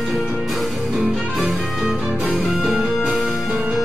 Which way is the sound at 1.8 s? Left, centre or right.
Right.